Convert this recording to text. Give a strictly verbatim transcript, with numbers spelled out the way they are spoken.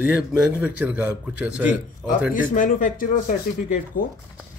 ये मैन्युफैक्चर का कुछ ऐसा। जी, अब इस मैन्युफैक्चरर सर्टिफिकेट को।